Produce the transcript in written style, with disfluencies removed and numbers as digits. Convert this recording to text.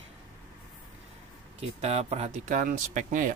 Kita perhatikan speknya ya.